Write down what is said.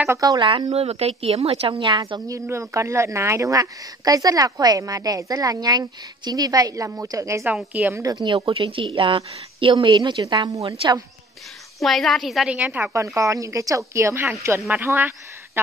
Có câu là nuôi một cây kiếm ở trong nhà giống như nuôi một con lợn nái đúng không ạ? Cây rất là khỏe mà đẻ rất là nhanh. Chính vì vậy là một trong cái dòng kiếm được nhiều cô chú anh chị yêu mến và chúng ta muốn trồng. Ngoài ra thì gia đình em Thảo còn có những cái chậu kiếm hàng chuẩn mặt hoa.